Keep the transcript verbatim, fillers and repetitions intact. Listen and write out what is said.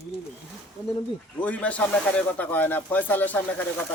রহিমের সামনে কারে কথা কয় না, ফয়সালের সামনে কারে কথা।